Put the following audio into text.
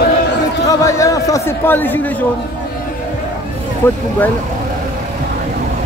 Des travailleurs, ça c'est pas les gilets jaunes. Faut de poubelle.